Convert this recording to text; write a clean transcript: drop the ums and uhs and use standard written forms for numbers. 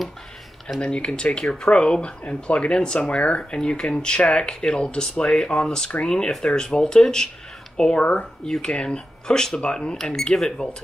And then you can take your probe and plug it in somewhere, and you can check, it'll display on the screen if there's voltage, or you can push the button and give it voltage.